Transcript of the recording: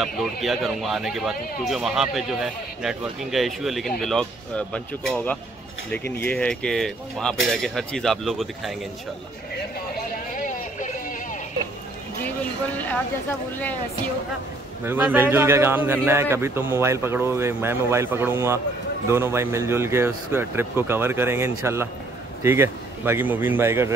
Upload किया करूँगा आने के बाद, क्योंकि वहाँ पे जो है नेटवर्किंग का इशू है, लेकिन व्लॉग बन चुका होगा। लेकिन ये है कि वहाँ पे जाके हर चीज़ आप लोगों को दिखाएंगे इंशाल्लाह। जी बिल्कुल, आप जैसा बोल रहे हैं वैसे ही होगा। बिल्कुल मिलजुल के काम करना है, कभी तुम मोबाइल पकड़ोगे, मैं मोबाइल पकड़ूंगा, दोनों भाई मिलजुल के उस ट्रिप को कवर करेंगे इंशाल्लाह। ठीक है, बाकी मुबीन भाई का।